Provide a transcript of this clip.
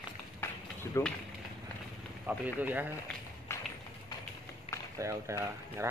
Situ. Habis itu ya saya udah nyerah.